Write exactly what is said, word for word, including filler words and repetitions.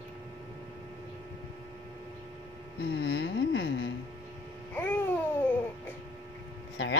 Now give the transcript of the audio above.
Mm. Sarap.